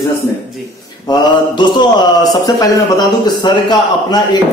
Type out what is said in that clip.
Business में। जी। दोस्तों, सबसे पहले मैं बता दूं कि सर का अपना एक